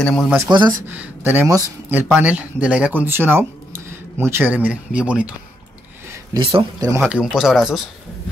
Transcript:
Tenemos más cosas. Tenemos el panel del aire acondicionado. Muy chévere, miren, bien bonito. Listo, tenemos aquí un posabrazos.